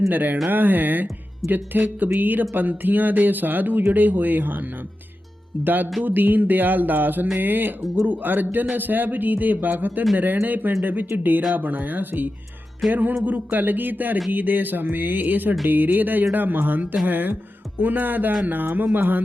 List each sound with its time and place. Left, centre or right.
0.1 s speech: right